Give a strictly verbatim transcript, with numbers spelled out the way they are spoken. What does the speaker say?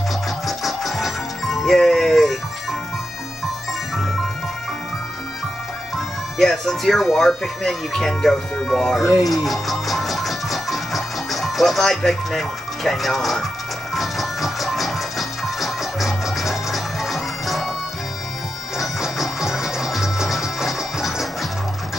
Yay! Yeah, since you're water Pikmin, you can go through water. Yay! But my Pikmin cannot.